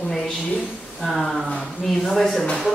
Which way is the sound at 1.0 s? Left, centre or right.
Centre.